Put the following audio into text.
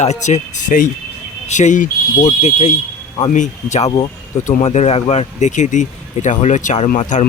যাচ্ছে সেই বোর্ড দেখেই আমি যাব। তো তোমাদের একবার দেখিয়ে দিই, এটা হলো চার মাথার।